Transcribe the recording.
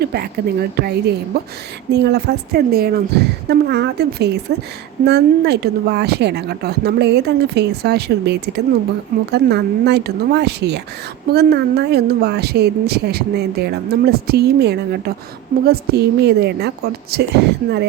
ഒരു പാക്ക് നിങ്ങൾ ട്രൈ ചെയ്യുമ്പോൾ നിങ്ങൾ ഫസ്റ്റ് എന്ത് ചെയ്യണം, നമ്മൾ ആദ്യം ഫേസ് നന്നായിട്ടൊന്ന് വാഷ് ചെയ്യണം കേട്ടോ. നമ്മൾ ഏതെങ്കിലും ഫേസ് വാഷ് ഉപയോഗിച്ചിട്ട് മുഖം നന്നായിട്ടൊന്ന് വാഷ് ചെയ്യുക. മുഖം നന്നായി ഒന്ന് വാഷ് ചെയ്തതിന് ശേഷം എന്ത് ചെയ്യണം, നമ്മൾ സ്റ്റീം ചെയ്യണം കേട്ടോ. മുഖം സ്റ്റീം ചെയ്ത് കഴിഞ്ഞാൽ കുറച്ച് എന്താ പറയുക.